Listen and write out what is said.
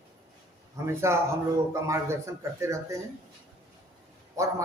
हमेशा हम लोगों का मार्गदर्शन करते रहते हैं और।